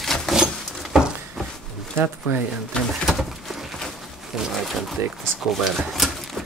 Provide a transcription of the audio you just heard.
In that way, and then I can take this cover.